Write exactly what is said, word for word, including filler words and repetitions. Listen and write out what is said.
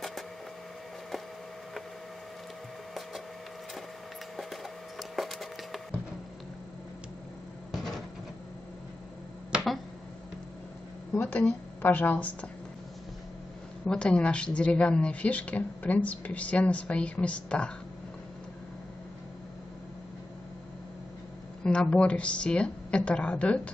Вот они, пожалуйста. Вот они, наши деревянные фишки. В принципе, все на своих местах. В наборе все, это радует.